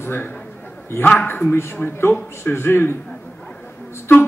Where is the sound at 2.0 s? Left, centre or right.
Left.